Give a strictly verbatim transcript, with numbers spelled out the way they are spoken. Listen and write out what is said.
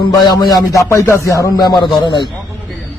ভাই, আমি আমি দাপাইতাছি, হারুন ভাই আমার ধরে নাই।